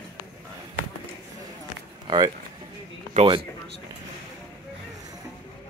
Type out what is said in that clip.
All right. Go ahead.